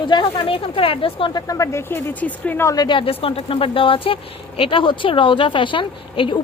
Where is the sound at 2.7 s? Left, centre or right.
Left.